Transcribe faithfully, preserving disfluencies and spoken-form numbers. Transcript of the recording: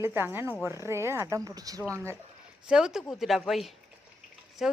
தாங்கன்னு ஒரே அடம் பிடிச்சிருவாங்க. செவுத்து கூத்துடா போய். செவுத்து.